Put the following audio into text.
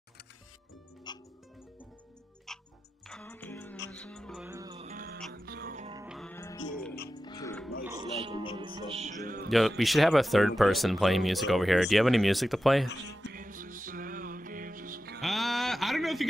Yo, we should have a third person playing music over here. Do you have any music to play? I don't know if you